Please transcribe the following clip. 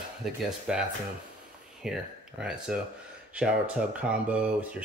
The guest bathroom here. All right, so shower tub combo with your